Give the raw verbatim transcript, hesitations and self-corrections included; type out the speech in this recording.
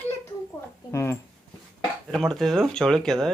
ಹ್ಞೂ, ಏನು ಮಾಡ್ತಿದ್ದು? ಚೌಳಿಕಾಯಿ ಅದ.